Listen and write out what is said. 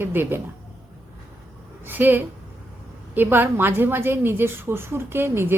দেবে না। সে এবার মাঝে মাঝে নিজের শ্বশুরকে নিজের